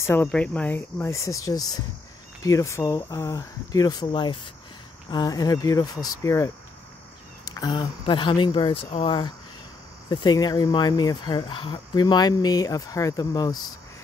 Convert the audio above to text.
Celebrate my sister's beautiful, beautiful life and her beautiful spirit. But hummingbirds are the thing that remind me of her the most.